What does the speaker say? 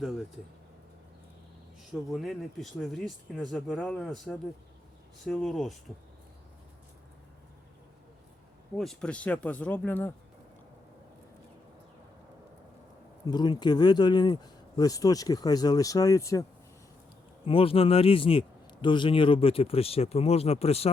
Видалити, щоб вони не пішли в ріст і не забирали на себе силу росту. Ось прищепа зроблена. Бруньки видалені, листочки хай залишаються. Можна на різні довжині робити прищепи. Можна при